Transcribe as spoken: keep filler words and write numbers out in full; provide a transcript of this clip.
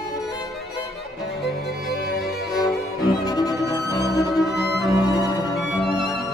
(no speech)